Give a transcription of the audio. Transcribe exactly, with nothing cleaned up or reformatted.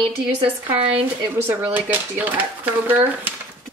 Need to use this kind. It was a really good deal at Kroger.